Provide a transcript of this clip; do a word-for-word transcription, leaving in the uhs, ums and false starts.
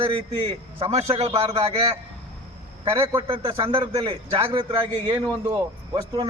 ರೀತಿ ಸಮಸ್ಯೆಗಳು ಬಾರದಾಗೆ ಕರೆ ಕೊಟ್ಟಂಥ ಸಂದರ್ಭದಲ್ಲಿ ಜಾಗೃತರಾಗಿ ಏನು ಒಂದು ವಸ್ತುವನ್ನು.